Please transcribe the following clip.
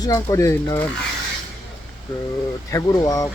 시간거리에 있는 그 대구로와.